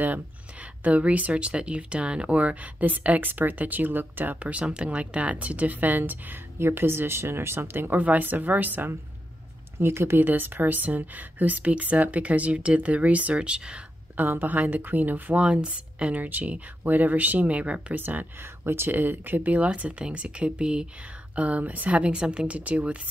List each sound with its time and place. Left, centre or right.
0.8 s speech: right
6.6 s a woman's voice: right
8.0 s speech: right
9.8 s speech: right; by 13.7 s centre
14.1 s speech: right
15.3 s speech: right
17.9 s speech: right
18.6 s speech: right
18.9 s speech: right; by 20.8 s centre
21.4 s speech: right